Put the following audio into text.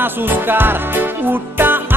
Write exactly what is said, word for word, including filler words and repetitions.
सुस्कार उठ्ठा.